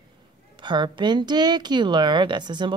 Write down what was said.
Perpendicular, that's the symbol.